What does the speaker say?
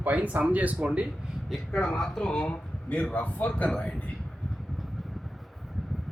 పైన సమ్ చేసుకోండి. ఇక్కడ మాత్రం మీరు రఫ్ వర్క్ అని రాయండి.